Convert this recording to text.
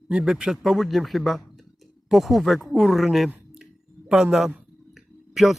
Niby przed południem chyba, pochówek urny pana Piotra.